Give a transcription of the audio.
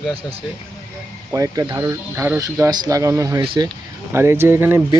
গাছ আছে, কয়েকটা ঢ্যাঁড়স গাছ লাগানো হয়েছে। আর এই যে এখানে।